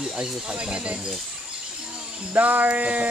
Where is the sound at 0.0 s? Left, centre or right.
Right.